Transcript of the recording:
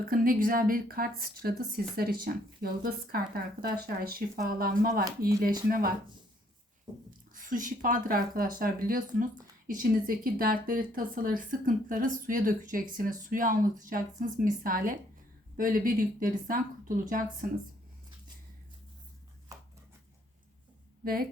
Bakın ne güzel bir kart sıçradı sizler için. Yıldız kart arkadaşlar. Şifalanma var, iyileşme var. Su şifadır arkadaşlar, biliyorsunuz. İçinizdeki dertleri, tasaları, sıkıntıları suya dökeceksiniz. Suya anlatacaksınız misale. Böyle bir yüklerinizden kurtulacaksınız. Ve